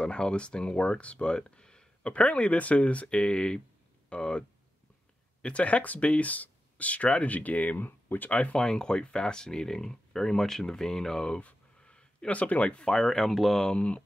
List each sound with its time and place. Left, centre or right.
0.0 s speech: left
8.5 s speech: centre
11.4 s a sound: left
12.8 s speech: centre
13.7 s speech: centre